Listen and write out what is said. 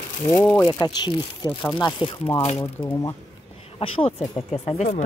О, яка чистілка, у нас їх мало вдома. А що це таке, Сань? Десь.